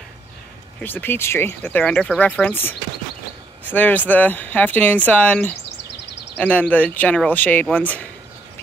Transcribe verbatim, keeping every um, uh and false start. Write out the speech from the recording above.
Here's the peach tree that they're under for reference. So there's the afternoon sun and then the general shade ones.